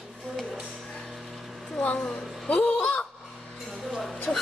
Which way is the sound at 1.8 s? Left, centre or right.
Left.